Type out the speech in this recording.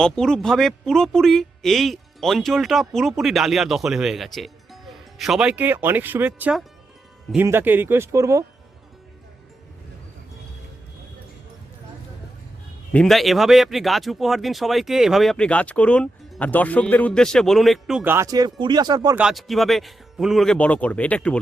অপরূপভাবে পুরোপুরি এই অঞ্চলটা পুরোপুরি ডালিয়ার দখলে হয়ে গেছে। সবাইকে অনেক শুভেচ্ছা। ভীমদাকে রিকোয়েস্ট করব, ভীমদা এভাবেই আপনি গাছ উপহার দিন সবাইকে, এভাবেই আপনি গাছ করুন। আর দর্শকদের উদ্দেশ্যে বলুন একটু, গাছের কুড়ি আসার পর গাছ কিভাবে ফুলগুলোকে বড় করবে, এটা একটু বলুন।